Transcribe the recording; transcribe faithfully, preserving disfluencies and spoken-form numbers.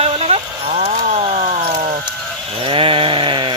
มาแล้วครับอ๋อ เอ้